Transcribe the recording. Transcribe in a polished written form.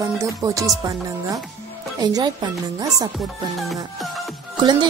வந்து பர்ச்சேஸ் பண்ணுங்க, என்ஜாய் பண்ணுங்க, சப்போர்ட் பண்ணுங்க. குழந்தை.